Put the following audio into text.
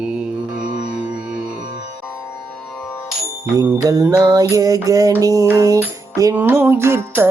எங்கள் நாயகனே என்னுயிர்.